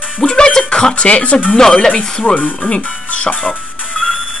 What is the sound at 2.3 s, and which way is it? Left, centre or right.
Speech, left.